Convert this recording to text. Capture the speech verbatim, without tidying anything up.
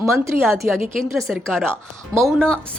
ಮಂತ್ರಿಯಾದಿಯಾಗಿ ಕೇಂದ್ರ ಸರ್ಕಾರ ಮೌನ.